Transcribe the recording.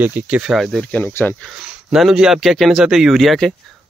के क्या फायदे और क्या नुकसान। नानू जी, आप क्या कहना चाहते हो यूरिया के?